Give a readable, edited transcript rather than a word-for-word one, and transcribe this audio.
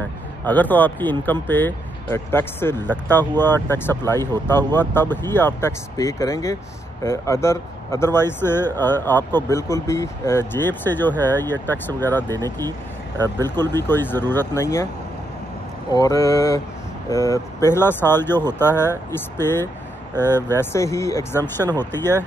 अगर तो आपकी इनकम पे टैक्स लगता हुआ, टैक्स अप्लाई होता हुआ, तब ही आप टैक्स पे करेंगे। अदरवाइज़ आपको बिल्कुल भी जेब से जो है ये टैक्स वगैरह देने की बिल्कुल भी कोई ज़रूरत नहीं है। और पहला साल जो होता है इस पे वैसे ही एग्जम्पशन होती है।